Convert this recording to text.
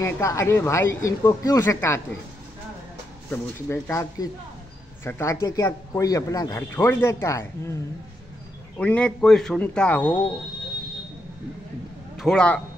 ने कहा अरे भाई इनको क्यों सताते? तब उसने कहा कि सताते क्या, कोई अपना घर छोड़ देता है? उन्हें कोई सुनता हो थोड़ा।